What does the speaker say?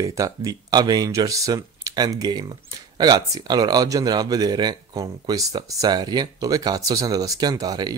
Beta di Avengers Endgame. Ragazzi, allora oggi andremo a vedere con questa serie dove cazzo si è andato a schiantare.